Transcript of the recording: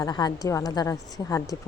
আর হাড্ডিও আলাদা রাখছি, হাড্ডি।